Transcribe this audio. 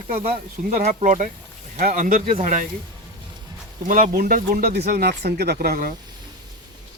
दादा, सुंदर हा प्लॉट आहे. ह्या अंदरचे झाड आहे की तुम्हाला बोंडच बोंड दिसेल. नाथ संकेत 11 11.